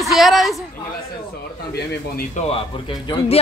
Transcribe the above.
Quisiera, dice. En el ascensor también bien bonito va, porque yo